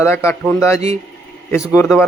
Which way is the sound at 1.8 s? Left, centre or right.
Centre.